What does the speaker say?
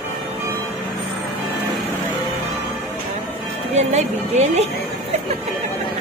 Hindi yan live, video yan eh.